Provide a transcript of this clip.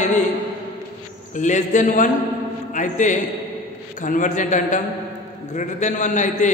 అనేది less than 1 అయితే convergent అంటాం, గ్రేటర్ దెన్ 1 అయితే.